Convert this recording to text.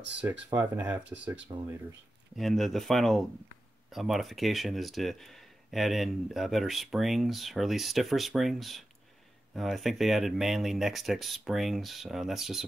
5.5 to 6 millimeters. And the final modification is to add in better springs, or at least stiffer springs. I think they added Manley Nextec springs. That's just